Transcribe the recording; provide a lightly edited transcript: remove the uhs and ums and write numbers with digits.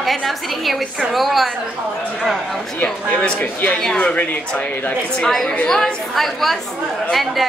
And I'm sitting here with Carola. And Yeah, it was good. Yeah, you were really excited. I could see I was, and.